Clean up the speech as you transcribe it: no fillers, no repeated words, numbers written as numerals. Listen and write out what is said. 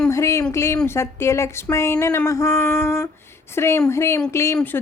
హ్రీం క్లీం సత్యలక్ష్మై నమః. శ్రీం హ్రీం క్లీం.